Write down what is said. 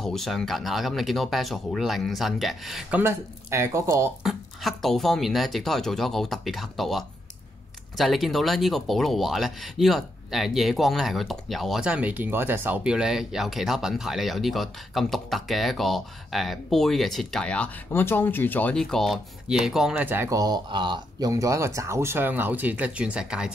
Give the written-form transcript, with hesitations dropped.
好相近嚇。咁你見到 bezel 好靚身嘅，咁咧嗰個刻度方面咧，亦都係做咗一個好特別嘅刻度啊。就係你見到咧呢個寶路華咧，呢個夜光咧係佢獨有啊！真係未見過一隻手錶咧有其他品牌咧有呢個咁獨特嘅一個杯嘅設計啊！咁啊裝住咗呢個夜光咧就係一個啊用咗一個爪鑲啊，好似即係鑽石戒指。